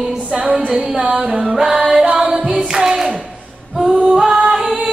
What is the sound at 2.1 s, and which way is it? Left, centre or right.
Singing, centre.